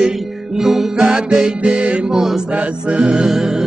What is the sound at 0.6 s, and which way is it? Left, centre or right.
Music, centre.